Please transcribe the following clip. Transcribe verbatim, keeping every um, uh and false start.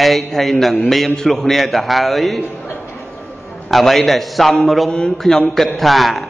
កហើយនឹងមៀមឆ្លោះគ្នាទៅហើយ អ្វីដែលសមរម្យខ្ញុំគិតថា។